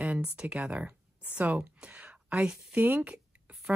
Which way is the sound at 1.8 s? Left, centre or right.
Right.